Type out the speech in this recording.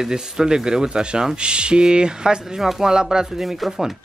Destul de greuț așa. Și hai să trecem acum la brațul de microfon.